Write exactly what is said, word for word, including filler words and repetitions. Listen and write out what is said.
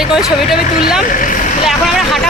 করে ছবি টবি তুললাম, তাহলে এখন আমরা হাঁটা।